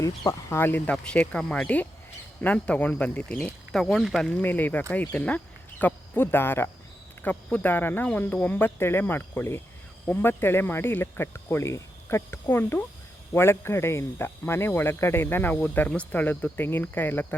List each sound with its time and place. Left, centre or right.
0.0 s speech: centre